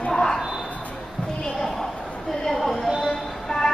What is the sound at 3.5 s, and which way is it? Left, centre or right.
Music, centre.